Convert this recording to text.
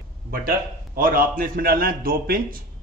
Butter, और आपने इसमें डालना है 2 पिंच।